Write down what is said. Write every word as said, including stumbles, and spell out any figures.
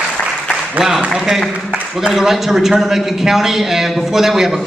Wow, okay. We're gonna go right to Return to Macon County, and before that we have a